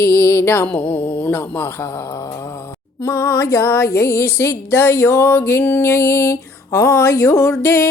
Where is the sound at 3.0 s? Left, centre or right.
Left.